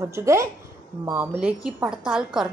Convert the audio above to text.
पहुंच गए मामले की पड़ताल करने।